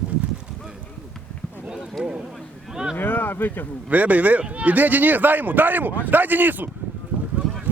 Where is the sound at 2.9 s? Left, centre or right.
Left.